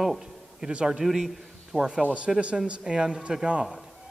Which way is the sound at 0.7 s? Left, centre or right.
Right.